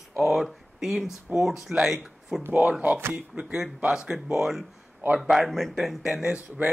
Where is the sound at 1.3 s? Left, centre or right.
Right.